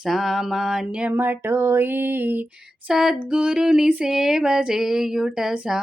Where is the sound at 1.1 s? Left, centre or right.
Right.